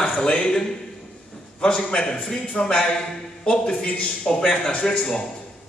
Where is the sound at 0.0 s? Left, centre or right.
Left.